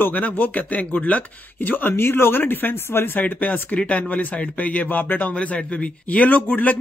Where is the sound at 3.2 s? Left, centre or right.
Left.